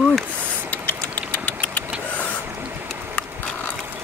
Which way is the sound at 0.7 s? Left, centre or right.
Left.